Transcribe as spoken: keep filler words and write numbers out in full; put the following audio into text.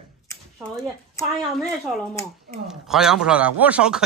烧也花样没烧了吗？嗯。花样不烧了，我烧可。